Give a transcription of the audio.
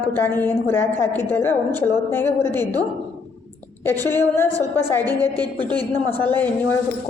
ಪುಟಾಣಿ ಏನು ಹುರ್ಯಾಕೆ ಹಾಕಿದ್ದಲ್ಲ, ಅವನ್ನ ಚಲೋತ್ನಾಗೆ ಹುರಿದಿದ್ದು. ಆ್ಯಕ್ಚುಲಿ ಅವನ್ನ ಸ್ವಲ್ಪ ಸೈಡಿಗೆ ಎತ್ತಿಟ್ಬಿಟ್ಟು ಇದನ್ನ ಮಸಾಲೆ ಎಣ್ಣೆ ಒಳಗೆ.